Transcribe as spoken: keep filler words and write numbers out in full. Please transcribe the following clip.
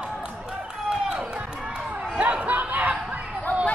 Now come out!